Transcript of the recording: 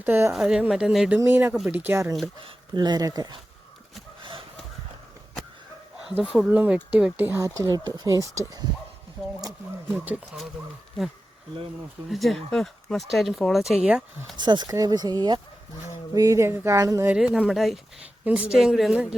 അവർ മറ്റേ നെടുമീനൊക്കെ പിടിക്കാറുണ്ട് പിള്ളേരൊക്കെ. അത് ഫുള്ളും വെട്ടി വെട്ടി ആറ്റിലിട്ട് പേസ്റ്റ് എന്നിട്ട് മസ്റ്റായിട്ടും ഫോളോ ചെയ്യുക, സബ്സ്ക്രൈബ് ചെയ്യുക. വീഡിയോ ഒക്കെ കാണുന്നവർ നമ്മുടെ ഇൻസ്റ്റയും കൂടി ഒന്ന്.